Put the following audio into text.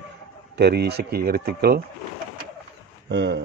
Dari segi retikel.